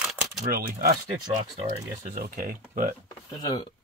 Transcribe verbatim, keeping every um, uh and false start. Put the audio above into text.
Really. Uh, Stitch Rockstar, I guess, is okay. But there's a